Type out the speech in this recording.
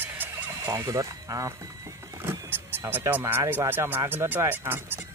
ของขึ้นรถเอา ก็เจ้าหมาดีกว่าเจ้าหมาขึ้นรถด้วยเอา